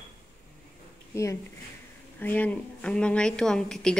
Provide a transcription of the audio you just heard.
Ayan. Ayan, ang mga ito ang titigan.